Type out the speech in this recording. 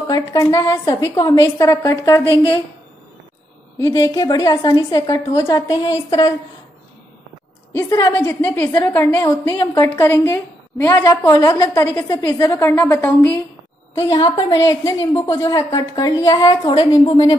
Cut करना है। सभी को हमें इस तरह कट कर देंगे। ये देखिए बड़ी आसानी से कट हो जाते हैं। इस तरह हमें जितने प्रिजर्व करने हैं उतने ही हम कट करेंगे। मैं आज आपको अलग अलग तरीके से प्रिजर्व करना बताऊंगी। तो यहाँ पर मैंने इतने नींबू को जो है कट कर लिया है। थोड़े नींबू मैंने